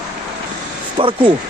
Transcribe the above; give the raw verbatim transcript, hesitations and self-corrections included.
В парку.